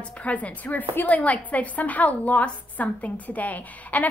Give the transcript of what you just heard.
presence, who are feeling like they've somehow lost something today. And I